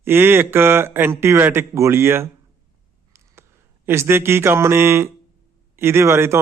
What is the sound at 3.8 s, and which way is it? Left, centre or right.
Speech, right.